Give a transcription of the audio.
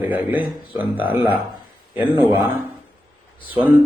ಯಾರಿಗಾಗಲಿ ಸ್ವಂತ ಅಲ್ಲ ಎನ್ನುವ ಸ್ವಂತ.